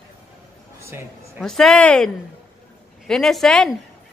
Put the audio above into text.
Hussein. Finish, Sen.